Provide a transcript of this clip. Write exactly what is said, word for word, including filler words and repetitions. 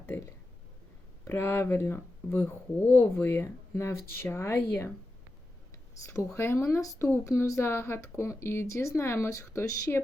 Правильно, виховує, навчає. Слухаємо наступну загадку і дізнаємось, хто ще.